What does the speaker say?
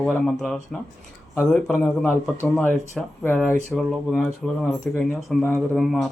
മന്ത്രാർച്ചന. അത് പറഞ്ഞ 41 ആഴ്ച വ്യാഴാഴ്ചകളിലോ ബുധനാഴ്ചകളിലോ നടത്തി കഴിഞ്ഞാൽ സന്താന ദുരിതം.